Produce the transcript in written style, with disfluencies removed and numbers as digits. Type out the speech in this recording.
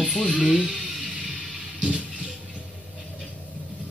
Fugir.